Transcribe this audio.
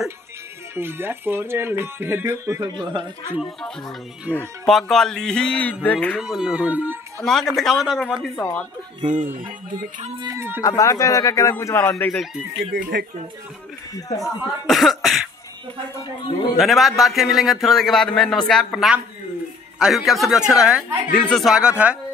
पूजा करे लेके धूप बत्ती। पगली देख ना के दिखावा तो अगरबत्ती सब। अब बात है का केना कुछ मारन देख देख के। धन्यवाद, बात के मिलेंगे थोड़ा देर के बाद में। नमस्कार, प्रणाम। I hope कि आप सभी अच्छे रहे। दिल से स्वागत है।